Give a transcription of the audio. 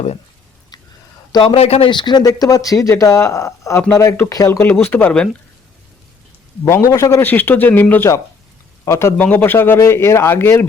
তো আমরা এখানে স্ক্রিনে দেখতে পাচ্ছি, যেটা আপনারা একটু খেয়াল করলে বুঝতে পারবেন, বঙ্গোপসাগরে সৃষ্ট যে নিম্নচাপ, অর্থাৎ বঙ্গোপসাগরে এর আগের